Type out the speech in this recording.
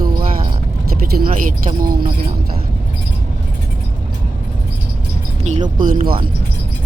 ดูว่าจะไปถึงร้อยเอ็ดจะโมงเนาะพี่น้องจ้า ยิงลูกปืนก่อน